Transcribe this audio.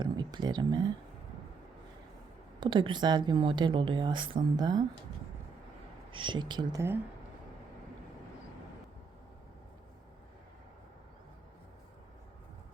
İplerimi. Bu da güzel bir model oluyor aslında. Şu şekilde.